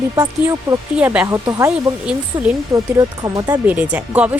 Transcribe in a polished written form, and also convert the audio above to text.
বিপাকীয় প্রক্রিয়া ব্যাহত হয় এবং ইনসুলিন প্রতিরোধ ক্ষমতা বেড়ে যায়।